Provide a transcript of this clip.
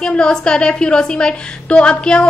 loss कर रहा है फ्यूरोसीमाइड, तो अब क्या